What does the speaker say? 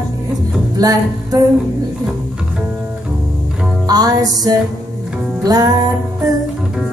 Blackbird, I said, blackbird.